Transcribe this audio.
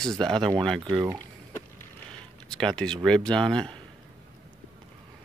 This is the other one I grew. It's got these ribs on it.